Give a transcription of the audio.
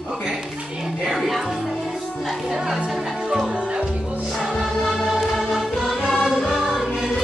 Okay. There we go.